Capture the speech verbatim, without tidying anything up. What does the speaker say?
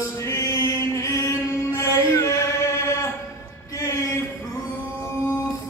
In the air gave proof.